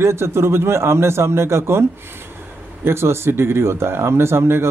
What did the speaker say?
चतुर्भुज में आमने सामने का कोण 180 डिग्री होता है। आमने सामने का